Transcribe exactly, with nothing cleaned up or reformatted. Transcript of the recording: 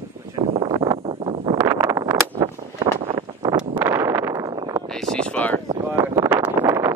Hey, ceasefire. Fire.